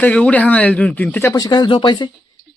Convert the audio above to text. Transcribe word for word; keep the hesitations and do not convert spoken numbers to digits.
उड्या हाणायला दोन तीन, त्याच्यापाशी काय झोपायचे?